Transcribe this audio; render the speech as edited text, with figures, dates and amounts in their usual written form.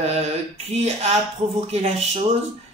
Qui a provoqué la chose?